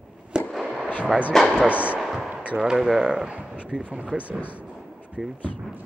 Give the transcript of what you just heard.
Ich weiß nicht, ob das gerade der Spiel von Chris ist. Spielt.